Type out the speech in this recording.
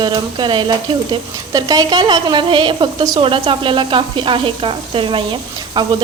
गरम करायला ठेवते. तर काय काय लागणार आहे? फक्त सोडाच आपल्याला काफी आहे का? तर नाही आहे. अगोदर.